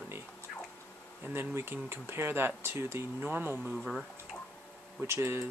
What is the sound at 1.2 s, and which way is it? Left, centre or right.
Speech, right.